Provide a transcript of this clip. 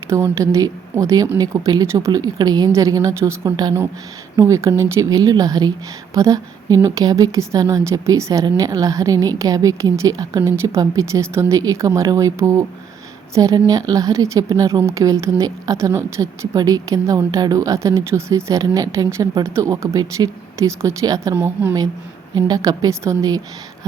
ఉంటుంది. ఉదయం నీకు పెళ్లి చూపులు, ఇక్కడ ఏం జరిగినా చూసుకుంటాను, నువ్వు ఇక్కడి నుంచి వెళ్ళు లహరి, పద నిన్ను క్యాబ్ ఎక్కిస్తాను అని చెప్పి శరణ్య లహరిని క్యాబ్ ఎక్కించి అక్కడి నుంచి పంపించేస్తుంది. ఇక మరోవైపు శరణ్య లహరి చెప్పిన రూమ్కి వెళ్తుంది. అతను చచ్చిపడి కింద ఉంటాడు. అతన్ని చూసి శరణ్య టెన్షన్ పడుతూ ఒక బెడ్షీట్ తీసుకొచ్చి అతని మొహం నిండా కప్పేస్తుంది.